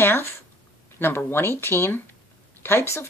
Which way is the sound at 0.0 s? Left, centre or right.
Left.